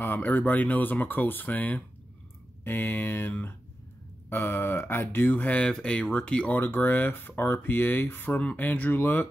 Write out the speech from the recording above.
Everybody knows I'm a Colts fan, and I do have a rookie autograph RPA from Andrew Luck.